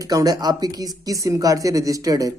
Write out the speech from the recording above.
Account है आपके किस किस सिम कार्ड से रजिस्टर्ड है।